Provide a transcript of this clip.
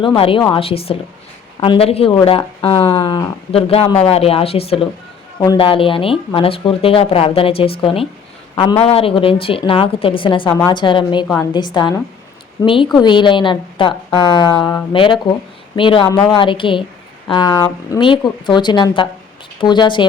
మరియు ఆశీస్సులు. అందరికీ కూడా దుర్గా అమ్మవారి ఆశీస్సులు ఉండాలి అని మనస్ఫూర్తిగా ప్రార్థన చేసుకొని అమ్మవారి గురించి నాకు తెలిసిన సమాచారం మీకు అందిస్తాను. మీకు వీలైనంత మేరకు మీరు అమ్మవారికి మీకు తోచినంత పూజా సేవ.